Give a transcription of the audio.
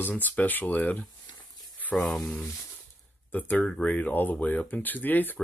Was in special ed from the third grade all the way up into the eighth grade.